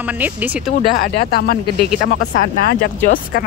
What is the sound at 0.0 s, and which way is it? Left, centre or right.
Speech, centre.